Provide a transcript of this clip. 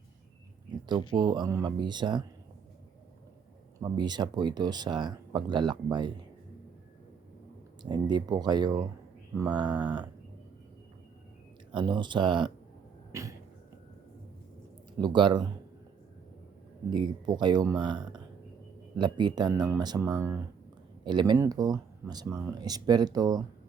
Ito po ang mabisa. Mabisa po ito sa paglalakbay. Hindi po kayo sa lugar, hindi po kayo malapitan ng masamang elemento, masamang espiritu.